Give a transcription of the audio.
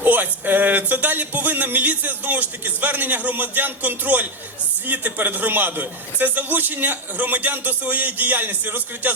Ось, це далі повинна міліція, знову ж таки, звернення громадян, контроль, звіти перед громадою. Це залучення громадян до своєї діяльності, розкриття.